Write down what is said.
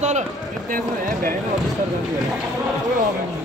तल।